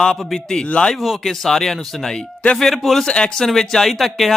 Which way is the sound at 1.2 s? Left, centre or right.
Centre.